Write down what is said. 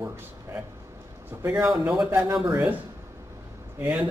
Works, okay? So figure out and know what that number is. And